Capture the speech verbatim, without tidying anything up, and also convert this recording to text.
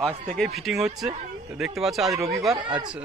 আজ থেকেই ফিটিং হচ্ছে। তো দেখতে পাচ্ছ আজ রবিবার, আজ।